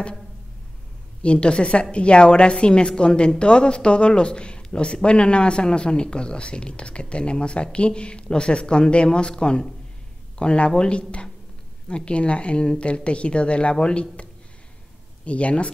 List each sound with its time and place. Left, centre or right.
1.2 s a woman's voice: left